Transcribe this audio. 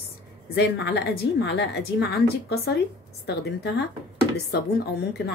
زي المعلقة دي، معلقه قديمة عندي اتكسرت استخدمتها للصابون، أو ممكن.